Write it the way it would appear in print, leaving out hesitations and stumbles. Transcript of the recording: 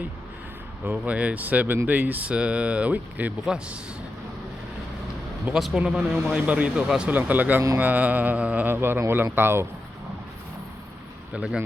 Okay, 7 days a week, eh bukas. Bukas po naman yung mga iba rito, kaso lang talagang parang walang tao. Talagang.